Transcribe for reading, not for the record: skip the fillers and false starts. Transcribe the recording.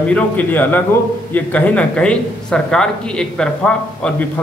अमीरों के लिए अलग हो, ये कहीं ना कहीं सरकार की एक तरफा और विफल।